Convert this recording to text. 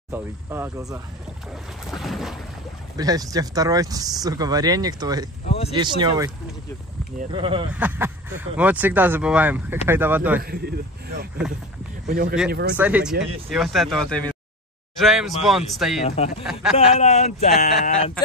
Стал видеть. А, глаза. Блядь, у тебя второй, сука, вареник твой вишневый. Нет. Мы вот всегда забываем, когда водой. У него как невротик. Смотрите, и вот это вот именно. Джеймс Бонд стоит.